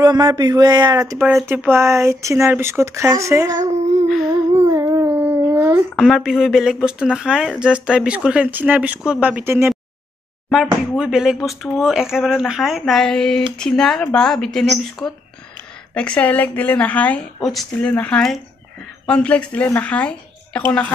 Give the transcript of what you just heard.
আৰু আমাৰ বিহুৱে এয়া ৰাতিপুৱা ৰাতিপুৱাই থিনাৰ বিস্কুট খাই আছে। আমাৰ বিহুৱে বেলেগ বস্তু নাখায়, জাষ্ট তাই বিস্কুট খাই, থিনাৰ বিস্কুট বা ব্ৰিটানিয়া। আমাৰ বিহুৱে বেলেগ বস্তু একেবাৰে নাখায়, তাই থিনাৰ বা ব্ৰিটানিয়া বিস্কুট। তাইক চেৰেলেক দিলে নাখায়, অ'টছ দিলে নাখায়, কৰ্ণফ্লেক্স দিলে নাখায়, একো নাখায়।